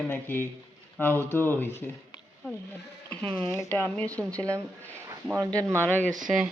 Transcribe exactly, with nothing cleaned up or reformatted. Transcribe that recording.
নাকি আহত হয়েছে। হুম, এটা আমিও শুনছিলাম, অনেকজন মারা গেছে।